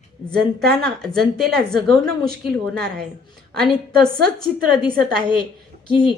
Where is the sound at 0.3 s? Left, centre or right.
Centre.